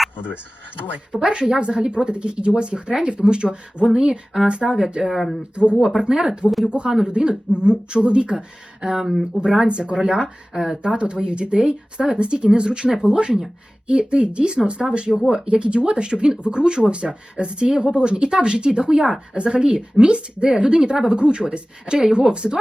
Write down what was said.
Ну дивись. Думай. По-перше, я взагалі проти таких ідіотських трендів, тому що вони ставлять твого партнера, твою кохану людину, чоловіка, обранця, короля, тато твоїх дітей, ставлять настільки незручне положення, і ти дійсно ставиш його як ідіота, щоб він викручувався з цієї його положення. І так в житті дохуя взагалі місць, де людині треба викручуватись. Ще його в ситуацію.